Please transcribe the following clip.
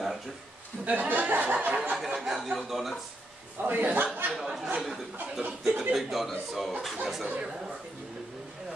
Larger. So I went ahead and got little donuts. Oh, yeah. But, you know, usually the big donuts, so she has a.